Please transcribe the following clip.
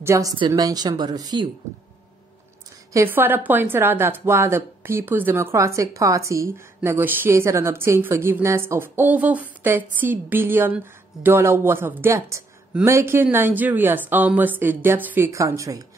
Just to mention but a few. He further pointed out that while the People's Democratic Party negotiated and obtained forgiveness of over $30 billion worth of debt, making Nigeria almost a debt-free country.